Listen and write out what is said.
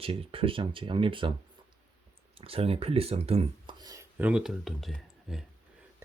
표시장치, 양립성, 사용의 편리성 등 이런 것들도 이제.